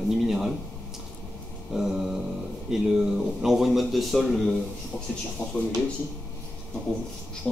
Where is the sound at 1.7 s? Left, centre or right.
Centre.